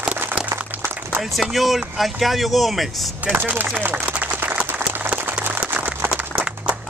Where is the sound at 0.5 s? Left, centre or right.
Right.